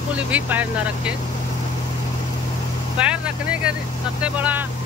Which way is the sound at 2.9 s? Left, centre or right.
Centre.